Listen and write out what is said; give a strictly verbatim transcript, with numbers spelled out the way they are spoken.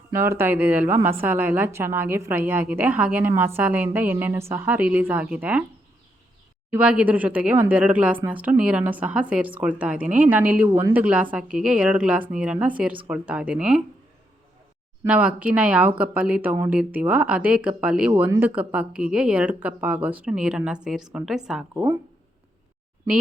ನೋಡ್ತಾ ಇದ್ದೀರಲ್ವ, ಮಸಾಲ ಎಲ್ಲ ಚೆನ್ನಾಗಿ ಫ್ರೈ ಆಗಿದೆ. ಹಾಗೆಯೇ ಮಸಾಲೆಯಿಂದ ಎಣ್ಣೆನೂ ಸಹ ರಿಲೀಸ್ ಆಗಿದೆ. ಇವಾಗ ಇದ್ರ ಜೊತೆಗೆ ಒಂದೆರಡು ಗ್ಲಾಸ್ನಷ್ಟು ನೀರನ್ನು ಸಹ ಸೇರಿಸ್ಕೊಳ್ತಾ ಇದ್ದೀನಿ. ನಾನಿಲ್ಲಿ ಒಂದು ಗ್ಲಾಸ್ ಅಕ್ಕಿಗೆ ಎರಡು ಗ್ಲಾಸ್ ನೀರನ್ನು ಸೇರಿಸ್ಕೊಳ್ತಾ ಇದ್ದೀನಿ. ನಾವು ಅಕ್ಕಿನ ಯಾವ ಕಪ್ಪಲ್ಲಿ ತೊಗೊಂಡಿರ್ತೀವೋ ಅದೇ ಕಪ್ಪಲ್ಲಿ ಒಂದು ಕಪ್ ಅಕ್ಕಿಗೆ ಎರಡು ಕಪ್ ಆಗೋಷ್ಟು ನೀರನ್ನು ಸೇರಿಸ್ಕೊಂಡ್ರೆ ಸಾಕು.